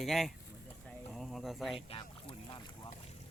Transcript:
ไง มอเตอร์ไซค์ อ๋อมอเตอร์ไซค์ จากคุณน้ำท่วม